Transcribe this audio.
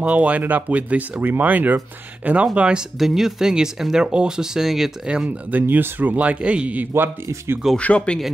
I ended up with this reminder. And now guys, the new thing is, and they're also saying it in the newsroom, like, hey, what if you go shopping and